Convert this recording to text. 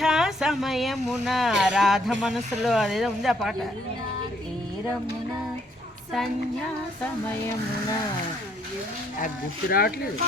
సమయమున రాధ మనసులో అదేదో ఉంది ఆ పాట. తీరమున సంధ్యా సమయమున, అది గుర్తు రావట్లేదు.